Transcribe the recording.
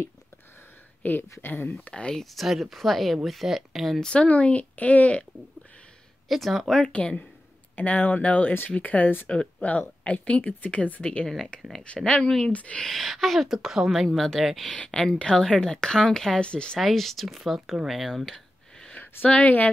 And I started playing with it, and suddenly it's not working. And I don't know, it's because, well, I think it's because of the internet connection. That means I have to call my mother and tell her that Comcast decides to fuck around. Sorry,